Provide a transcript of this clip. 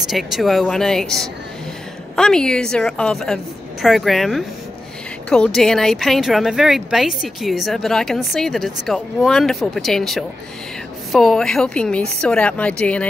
Tech 2018. I'm a user of a program called DNAPainter. I'm a very basic user, but I can see that it's got wonderful potential for helping me sort out my DNA